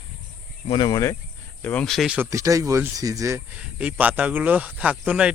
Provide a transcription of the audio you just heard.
মনে মনে, এবং সেই সত্যিটাই বলছি যে এই পাতাগুলো থাকতো না।